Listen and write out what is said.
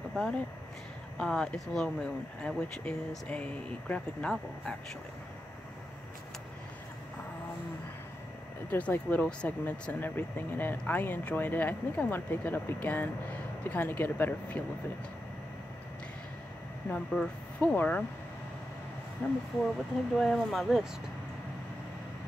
About it is Low Moon, which is a graphic novel, actually. There's like little segments and everything in it. I enjoyed it. I think I want to pick it up again to kind of get a better feel of it. Number four, what the heck do I have on my list?